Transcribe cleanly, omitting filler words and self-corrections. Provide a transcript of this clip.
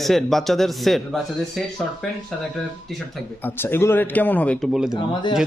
Set, বাচ্চাদের set, বাচ্চাদের set, short pant, সাথে একটা টি শার্ট থাকবে। আচ্ছা, এগুলো রেট কেমন হবে একটু বলে দেবেন? আমাদের।